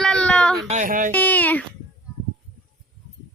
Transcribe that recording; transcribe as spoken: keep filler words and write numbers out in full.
Hi hi.